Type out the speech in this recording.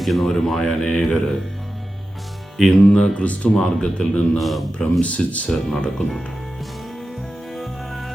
ക്കുന്നവരുമായ അനേകർ ഇന്ന് ക്രിസ്തുമാർഗത്തിൽ നിന്ന് ഭ്രംശിച്ച് നടക്കുന്നുണ്ട്.